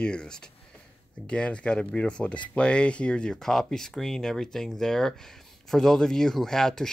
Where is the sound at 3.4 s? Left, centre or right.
Centre.